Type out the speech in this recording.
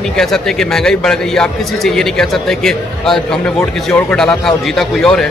नहीं कह सकते कि महंगाई बढ़ गई है, आप किसी से ये नहीं कह सकते कि हमने वोट किसी और को डाला था और जीता कोई और है।